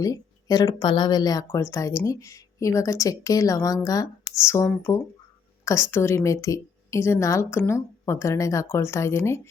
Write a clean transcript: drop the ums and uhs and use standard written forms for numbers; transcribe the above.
2 ಪಲಾವ್ ಎಲೆ ಹಾಕ್ಕೊಳ್ತಾ ಇದ್ದೀನಿ. ಇವಾಗ ಚಕ್ಕೆ, ಲವಂಗ, ಸೋಂಪು, ಕಸ್ತೂರಿ ಮೇಥಿ ಇದು ನಾಲ್ಕನ್ನು ಒಗ್ಗರಣೆಗೆ ಹಾಕ್ಕೊಳ್ತಾ ಇದ್ದೀನಿ.